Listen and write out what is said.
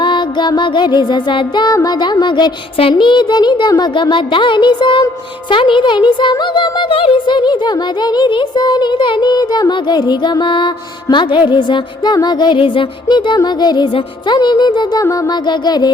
గ మ గ రి స స ద మ ద మ గ స ని ద ని ద మ గ మ ద ని స స ని ద ని స మ గ మ గ రి స ని ద మ ద ని రి స ని ద ని ద మ గ రి గ మ మ గ రి స ద మ గ రి స ని ద మ గ రి స స ని ని the the మ మ గ గ రి.